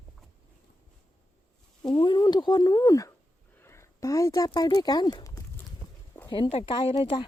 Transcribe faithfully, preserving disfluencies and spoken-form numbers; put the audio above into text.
อุ้ยนู่นทุกคนนู่น ไปจ้าไปด้วยกัน เห็นแต่ไกลเลยจ้ะ